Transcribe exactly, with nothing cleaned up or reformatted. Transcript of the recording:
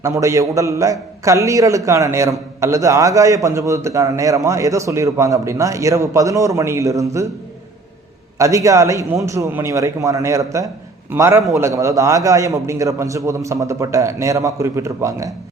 நம்முடைய உடலில் கல்லீரலுக்கான நேரம் அல்லது ஆகாய பஞ்சபூதத்துக்கான நேரமாக எதை சொல்லியிருப்பாங்க அப்படின்னா, இரவு பதினோரு மணியிலிருந்து அதிகாலை மூன்று மணி வரைக்குமான நேரத்தை மரமூலகம், அதாவது ஆகாயம் அப்படிங்கிற பஞ்சபூதம் சம்மந்தப்பட்ட நேரமாக குறிப்பிட்டிருப்பாங்க.